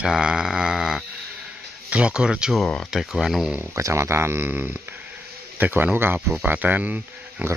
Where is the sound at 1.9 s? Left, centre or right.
Centre.